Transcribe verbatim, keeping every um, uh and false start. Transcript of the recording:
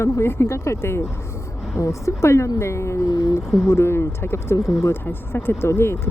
후에 생각할 때 어, 숲 관련된 공부를, 자격증 공부를 다시 시작했더니 그.